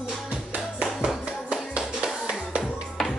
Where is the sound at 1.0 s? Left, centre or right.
Right.